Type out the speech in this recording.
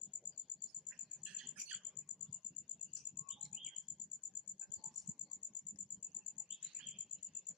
(no speech)